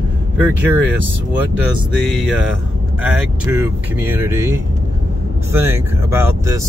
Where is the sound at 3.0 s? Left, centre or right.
Centre.